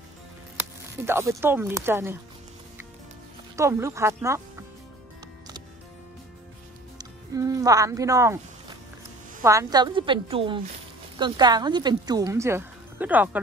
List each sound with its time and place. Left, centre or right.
1.0 s speech: centre
3.5 s speech: centre
7.0 s speech: centre
9.4 s speech: centre